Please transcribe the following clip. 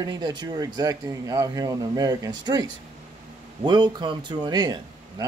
That you are exacting out here on the American streets will come to an end.